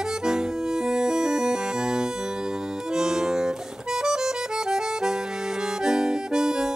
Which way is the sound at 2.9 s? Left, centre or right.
Centre.